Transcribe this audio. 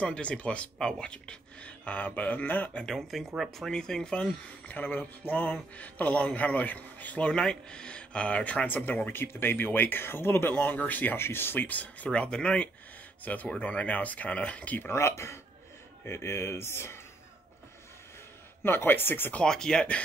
On Disney Plus, I'll watch it. But other than that, I don't think we're up for anything fun. Kind of a long, not a long, kind of a slow night. Trying something where we keep the baby awake a little bit longer, see how she sleeps throughout the night. So that's what we're doing right now, is kind of keeping her up. It is not quite 6 o'clock yet.